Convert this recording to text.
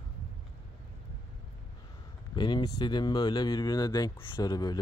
Benim istediğim böyle birbirine denk kuşları böyle.